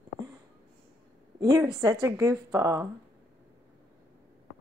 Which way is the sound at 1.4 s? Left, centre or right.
Centre.